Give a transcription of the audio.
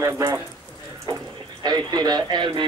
Helyszínre.